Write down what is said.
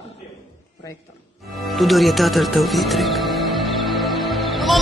Proiector. Tudor e tatăl tău vitreg.